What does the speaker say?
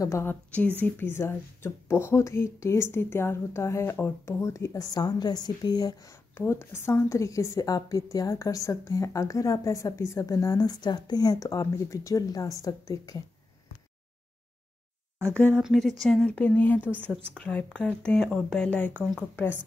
कबाब चीज़ी pizza जो बहुत ही tasty तैयार होता है और बहुत ही आसान रेसिपी है। बहुत आसान तरीके से आप ये तैयार कर सकते हैं। अगर आप ऐसा पिज़्ज़ा बनाना चाहते हैं तो आप मेरी वीडियो लास्ट तक देखें। अगर आप मेरे चैनल पे नए हैं तो सब्सक्राइब कर दें और बेल आइकॉन को प्रेस।